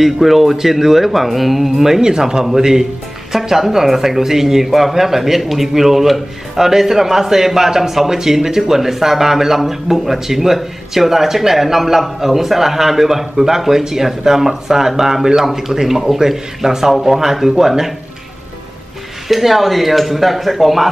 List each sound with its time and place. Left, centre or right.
0.0 s speech: centre
19.2 s speech: centre